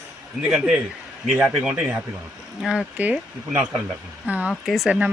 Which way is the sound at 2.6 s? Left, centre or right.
Centre.